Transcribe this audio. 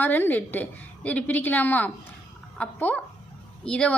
6 2 8. இப்படி பிரிக்கலாமா? அப்போது இதை.